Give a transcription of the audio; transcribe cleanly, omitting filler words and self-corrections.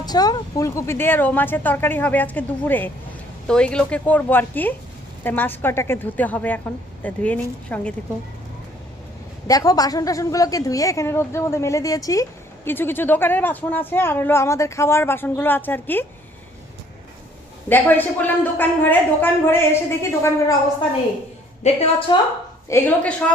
ফুলকপি দিয়ে রৌ মাছের তরকারি হবে আজকে দুপুরে, তো এইগুলোকে করবো আর কি। তাই মাছ কটাকে ধুতে হবে এখন, তাই ধুয়ে নিই, সঙ্গে থেকো। দেখো বাসন টাসনগুলোকে ধুয়ে এখানে রোদ্রের মধ্যে মেলে দিয়েছি। কিছু কিছু দোকানের বাসন আছে, আর হলো আমাদের খাওয়ার বাসনগুলো আছে আর কি। দেখো এসে পড়লাম দোকান ঘরে। দোকান ঘরে এসে দেখি দোকান ঘরের অবস্থা নেই, দেখতে পাচ্ছ? এগুলোকে সব।